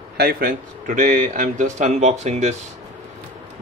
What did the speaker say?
Hi friends, today I'm just unboxing this.